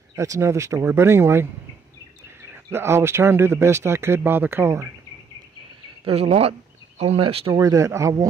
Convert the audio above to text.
That's another story. But anyway, I was trying to do the best I could by the car. There's a lot on that story that I won't.